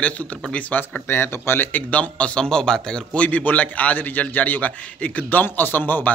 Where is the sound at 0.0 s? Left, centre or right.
Left.